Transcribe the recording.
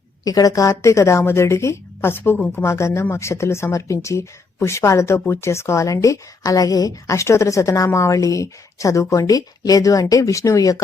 ఇక్కడ కార్తీక దామోదరుడికి పసుపు, కుంకుమ, గంధం, అక్షతలు సమర్పించి పుష్పాలతో పూజ చేసుకోవాలండి. అలాగే అష్టోత్తర శతనామావళి చదువుకోండి. లేదు అంటే విష్ణువు యొక్క